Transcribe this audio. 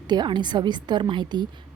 आणि सविस्तर माहिती.